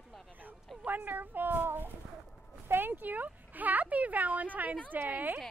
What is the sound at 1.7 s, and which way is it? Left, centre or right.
A child's voice, right.